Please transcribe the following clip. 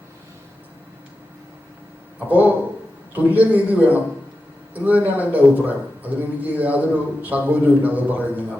അപ്പോൾ തുല്യനീതി വേണം എന്ന് തന്നെയാണ് എന്റെ അഭിപ്രായം. അതിനെനിക്ക് യാതൊരു സങ്കോചവുമില്ല അത് പറയുന്നതിനകത്ത്.